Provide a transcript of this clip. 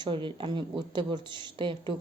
শরীর আমি উঠতে বসতে একটু।